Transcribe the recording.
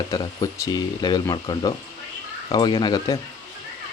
ಥರ ಕೊಚ್ಚಿ ಲೆವೆಲ್ ಮಾಡ್ಕೊಂಡು ಅವಾಗ ಏನಾಗುತ್ತೆ.